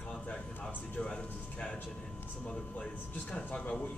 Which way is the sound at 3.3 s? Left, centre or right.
Left.